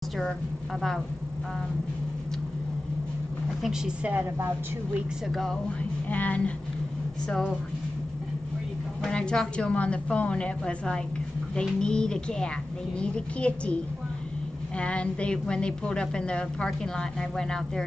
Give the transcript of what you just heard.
About, I think she said about 2 weeks ago. And so when I talked to them on the phone, it was like, they need a cat, they need a kitty. And when they pulled up in the parking lot and I went out there.